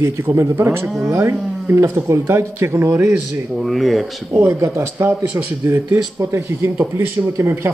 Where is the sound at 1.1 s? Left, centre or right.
Right.